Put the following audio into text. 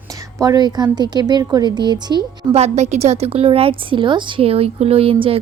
পরে এখান থেকে বের করে দিয়েছি। বাদ বাকি যতগুলো রাইড ছিল সে ওইগুলো এনজয়।